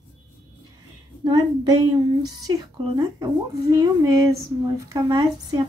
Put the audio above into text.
Não é bem um círculo, né? É um ovinho mesmo. Vai ficar mais assim.